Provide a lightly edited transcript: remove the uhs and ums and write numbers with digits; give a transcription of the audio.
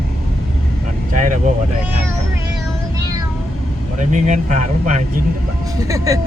มั่นใจแล้วบ่ว่าได้งานการ บ่ได้มีเงินฝากลงมาให้กินบัด